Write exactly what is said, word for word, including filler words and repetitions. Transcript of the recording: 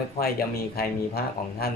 ค่อยจะมีใครมีพระของท่าน